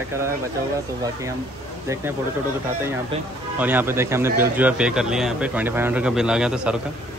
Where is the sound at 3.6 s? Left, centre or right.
Centre.